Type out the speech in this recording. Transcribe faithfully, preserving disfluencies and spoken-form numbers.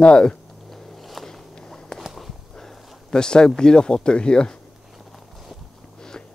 No. But so beautiful through here.